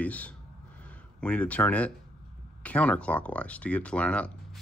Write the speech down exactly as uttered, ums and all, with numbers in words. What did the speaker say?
We need to turn it counterclockwise to get it to line up.